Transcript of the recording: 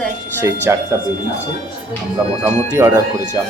সেই চাটটা বেরিয়েছে। আমরা মোটামুটি অর্ডার করেছি।